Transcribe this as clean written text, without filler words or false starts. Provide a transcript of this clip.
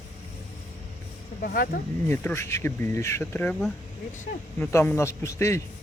Це багато? Ні, трошечки більше треба. Більше? Ну, там у нас пустий.